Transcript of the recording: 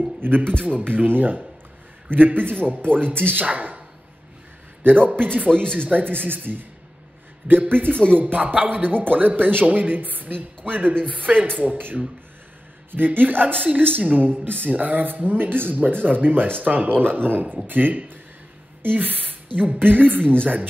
You dey pity for billionaire. You dey pity for politician. They don't pity for you since 1960. They pity for your papa wey dey go collect pension, wey dey faint for queue. If I see, listen, oh, listen. I have made this has been my stand all along. Okay, if you believe in his ideology.